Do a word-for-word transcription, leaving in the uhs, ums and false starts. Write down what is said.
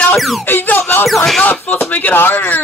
You thought that was hard enough. Let's make it harder.